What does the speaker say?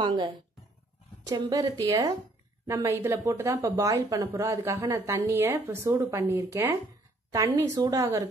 வாங்க. செம்பருத்தியை நம்ம இதில் போட்டு தான் இப்போ பாயில் பண்ண போகிறோம். அதுக்காக நான் தண்ணியை இப்போ சூடு பண்ணியிருக்கேன். தண்ணி சூடாகிறது.